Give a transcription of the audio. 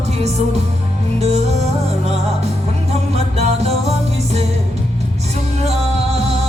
ที่สุดเด้อล่ะคนธรรมดาแต่ว่าพิเศษสำหรับ